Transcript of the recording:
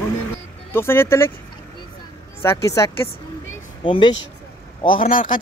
97lik 88 15 oxir narxi qancha?